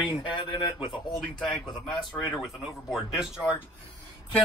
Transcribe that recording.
Head in it with a holding tank, with a macerator, with an overboard discharge.